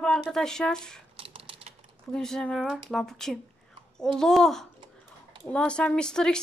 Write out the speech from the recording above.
Arkadaşlar. Bugün size merhaba. Lan bu kim? Allah! Ulan sen Mr. X.